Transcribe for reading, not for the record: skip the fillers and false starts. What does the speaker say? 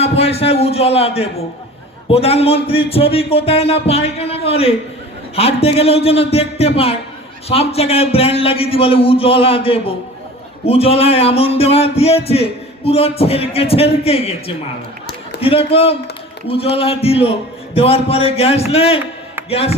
পয়সায় উজ্জ্বলা দেব। প্রধানমন্ত্রীর ছবি কোথায় না পায়খানা করে, হাঁটতে গেলেও যেন দেখতে পায়, সব জায়গায় ব্র্যান্ড লাগিয়ে দিয়ে বলে উজ্জ্বলা দেব। উজ্জ্বলা এমন দেওয়া দিয়েছে পুরো ছেরকে ছেরকে গেছে মাল। কিরকম উজ্জ্বলা দিল, দেওয়ার পরে গ্যাস নেই, গ্যাস।